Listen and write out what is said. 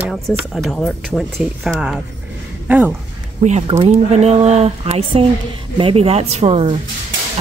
Ounces, $1.25. Oh, we have green vanilla icing. Maybe that's for